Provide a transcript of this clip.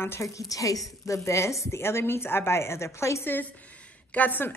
Turkey tastes the best. The other meats I buy other places. Got some